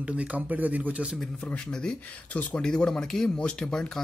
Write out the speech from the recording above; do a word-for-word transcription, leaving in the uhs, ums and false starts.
ఉంటుంది. కంప్లీట్గా దీనికి వచ్చేసి మీరు ఇన్ఫర్మేషన్ అనేది చూసుకోండి. ఇది కూడా మనకి మోస్ట్ ఇంపార్టెంట్.